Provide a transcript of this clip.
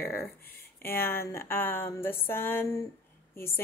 And the son, he's